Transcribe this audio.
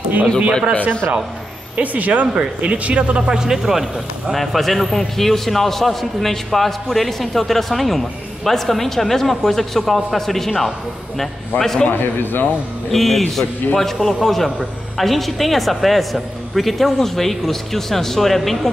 E envia para a central. Esse jumper, ele tira toda a parte eletrônica, né? Fazendo com que o sinal só simplesmente passe por ele sem ter alteração nenhuma. Basicamente é a mesma coisa que se o carro ficasse original, né? Vai. Mas como uma revisão. Isso, pode colocar o jumper. A gente tem essa peça porque tem alguns veículos que o sensor é bem